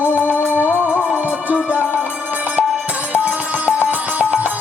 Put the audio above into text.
চূড়া।